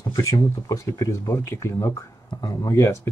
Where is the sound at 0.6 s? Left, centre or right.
Left.